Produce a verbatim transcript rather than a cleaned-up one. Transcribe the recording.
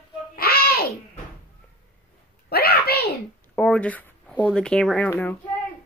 Hey! What happened? Or just hold the camera, I don't know.